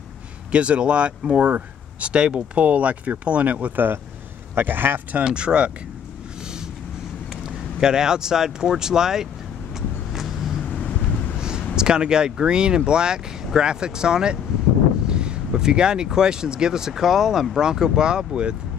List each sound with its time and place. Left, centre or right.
0.5 s speech: right
4.6 s a man's voice: right
5.1 s speech: right
7.4 s speech: centre
9.8 s vehicle: centre
10.6 s vehicle: left
11.3 s a sound: centre
11.7 s speech: centre